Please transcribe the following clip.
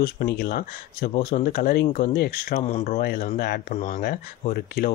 Use பண்ணிக்கலாம். Suppose வந்து கலரிங்க்கு வந்து எக்ஸ்ட்ரா 3 ரூபா இதில் வந்து ஆட் பண்ணுவாங்க ஒரு கிலோ.